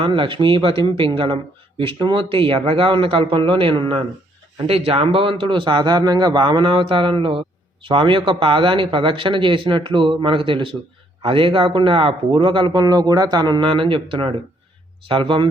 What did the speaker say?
లక్ష్మీపతిం పింగళం. విష్ణుమూర్తి ఎర్రగా ఉన్న కల్పంలో నేనున్నాను. అంటే జాంబవంతుడు సాధారణంగా వామనావతారంలో స్వామి యొక్క పాదానికి ప్రదక్షిణ చేసినట్లు మనకు తెలుసు. అదే కాకుండా ఆ పూర్వకల్పంలో కూడా తానున్నానని చెప్తున్నాడు. సర్వం.